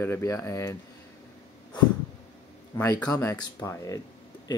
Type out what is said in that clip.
Arabia, and my Iqama expired.